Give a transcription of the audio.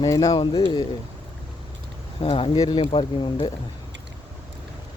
மெயினாக வந்து அங்கேரிலையும் பார்க்கிங் உண்டு.